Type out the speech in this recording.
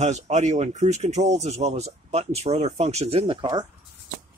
Has audio and cruise controls as well as buttons for other functions in the car.